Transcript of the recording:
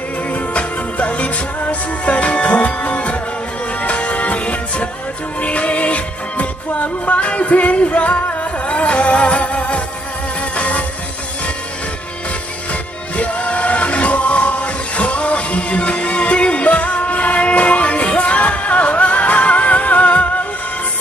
แต่มีเธอฉันเป็นคนใหม่ มีเธอตรงนี้มีความหมายเพียงไร อยากวอนขอให้อยู่ได้ไหม